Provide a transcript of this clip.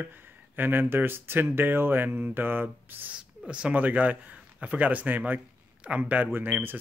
And then there's Tyndale and some other guy. I forgot his name. I'm bad with names.